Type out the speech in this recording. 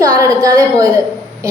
Car എടുക്കാതെ പോയത്.